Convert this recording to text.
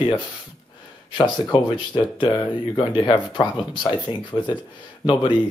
Shostakovich that you're going to have problems, I think, with it. Nobody.